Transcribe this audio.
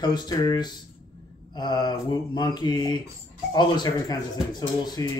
Coasters, Whoop Monkey, all those different kinds of things. So we'll see.